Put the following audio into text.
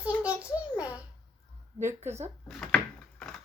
Şimdi dökeyim mi? Dök kızım.